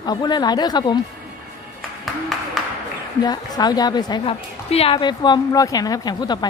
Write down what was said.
ขอบคุณหลายๆเด้อครับผม ยาสาวยาไปใส่ครับ พี่ยาไปฟอร์มรอแข่งนะครับ แข่งคู่ต่อไป